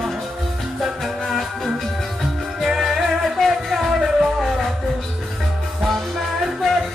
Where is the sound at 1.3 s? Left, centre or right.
Centre.